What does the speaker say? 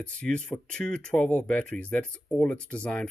It's used for two 12-volt batteries. That's all it's designed.